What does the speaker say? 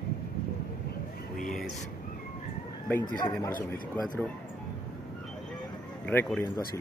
Hoy es 26 de marzo de 2024, recorriendo así.